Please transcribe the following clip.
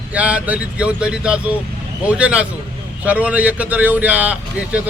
या दलित घेऊन, दलित असो, बहुजन असो, सर्वांना एकत्र येऊन या देशाचं.